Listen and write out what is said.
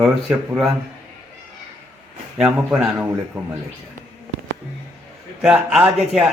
ભવિષ્ય પુરાણ, એમાં પણ આનો ઉલ્લેખ મળે છે. તો આ જે છે.